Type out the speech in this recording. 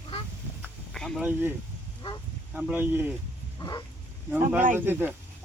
संभळायचे, संभळायचे. संभळायचे. तिथं.